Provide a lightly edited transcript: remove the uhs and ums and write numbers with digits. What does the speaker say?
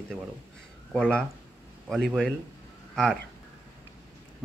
নিতে পারো। কলা, অলিভ অয়েল আর।